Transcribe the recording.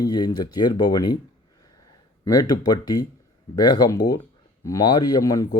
இந்த தேர்பவனி மேட்டுப்பட்டி, பேகம்பூர், மாரியம்மன்